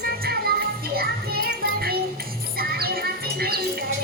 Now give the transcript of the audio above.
चला हाथी आगे बढ़े, सारे हाथी मिलकर।